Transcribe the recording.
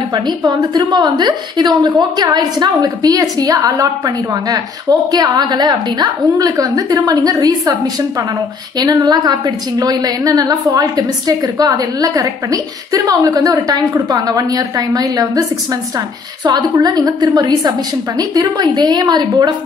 பண்ணி இப்போ வந்து திரும்ப வந்து இது உங்களுக்கு ஓகே ஆயிடுச்சுன்னா உங்களுக்கு பிஹெச்டியை அலாட் பண்ணிடுவாங்க. ஓகே ஆகல அப்படின்னா உங்களுக்கு வந்து திரும்ப நீங்க ரீசப்மிஷன் பண்ணணும். என்னென்னலாம் காப்பிடிச்சிங்களோ இல்ல என்னென்னலாம் ஃபால்ட் மிஸ்டேக் இருக்கோ அதெல்லாம் கரெக்ட் பண்ணி திரும்ப உங்களுக்கு வந்து ஒரு டைம் கொடுப்பாங்க. 1 இயர் டைம் இல்ல வந்து 6 months time. So அதுக்குள்ள நீங்க திரும்ப ரீசப்மிஷன் பண்ணி திரும்ப இதே மாதிரி போர்ட் ஆஃப்